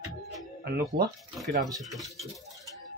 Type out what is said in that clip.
Unlock हुआ, फिर आप इसे खोल सकते हो।